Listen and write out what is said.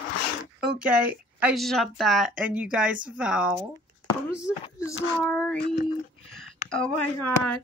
Okay, I shut that and you guys fell. I'm so sorry. Oh my God.